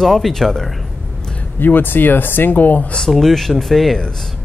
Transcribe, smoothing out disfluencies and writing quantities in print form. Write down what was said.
Dissolve each other. You would see a single solution phase.